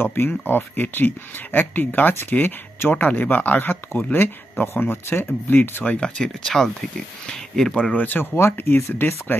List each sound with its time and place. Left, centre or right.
0.0 s speech: left
5.9 s speech: centre
7.9 s speech: left
8.4 s speech: left